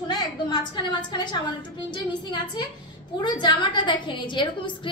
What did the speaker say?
না, একদম মাঝখানে মাঝখানে সামান্য একটু প্রিন্টের মিসিং আছে। পুরো জামাটা দেখেন, এই যে এরকম।